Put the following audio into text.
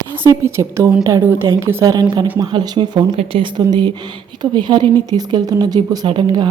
ACP చెప్తూ ఉంటాడు. Thank you sir అని కనక మహాలక్ష్మి ఫోన్ కట్ చేస్తుంది. ఇక విహారీని తీసుకెళ్తున్న జీపు సడన్గా